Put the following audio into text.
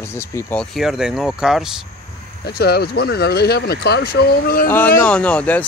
These people here, they know cars. Actually, I was wondering, are they having a car show over there today? No, that's